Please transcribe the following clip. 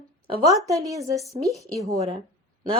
Вата лізе, сміх і горе.